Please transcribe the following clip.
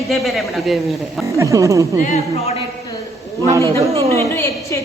ಇದೇ ಬೇರೆ ಮೇಡಮ್. ಇದೇ ಬೇರೆ. ಪ್ರಾಡಕ್ಟ್ ಇನ್ನೂ ಇನ್ನೂ ಹೆಚ್ಚು.